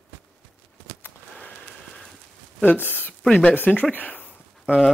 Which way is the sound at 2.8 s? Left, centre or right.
Left.